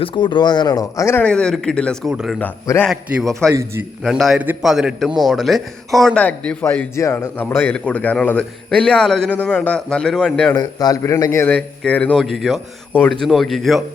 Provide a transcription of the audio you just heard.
ഒരു സ്കൂട്ടർ വാങ്ങാനാണോ? അങ്ങനെയാണെങ്കിൽ ഒരു കിടില സ്കൂട്ടർ ഉണ്ടാ. ഒരു Activa 5G 2018 model Honda Activa 5G ആണ് നമ്മുടെ കയ്യിൽ കൊടുക്കാനുള്ളത്. വലിയ ആലോചനയൊന്നും വേണ്ട, നല്ലൊരു വണ്ടിയാണ്. താല്പര്യം ഉണ്ടെങ്കിൽ അതെ കയറി നോക്കിക്കോ, ഓടിച്ച് നോക്കിക്കോ.